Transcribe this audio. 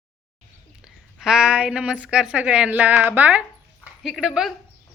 हाय, नमस्कार सगळ्यांना. बाळ, इकडे बघ.